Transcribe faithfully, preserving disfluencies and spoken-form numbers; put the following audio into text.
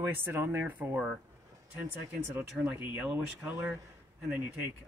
Waste it on there for ten seconds, it'll turn like a yellowish color, and then you take